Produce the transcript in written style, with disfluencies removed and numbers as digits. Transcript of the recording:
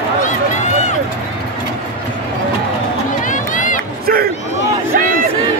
Shoot! Shoot!